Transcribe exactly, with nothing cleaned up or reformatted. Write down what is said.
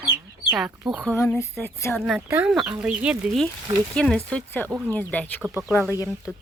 Так, пухова несеться одна там, але є дві, які несуться у гніздечко. Поклали їм тут.